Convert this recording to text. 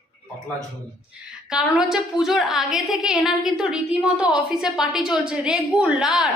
পাতলা ঝোল। কারণ হচ্ছে পুজোর আগে থেকে এনার কিন্তু রীতিমতো অফিসে পার্টি চলছে রেগুলার।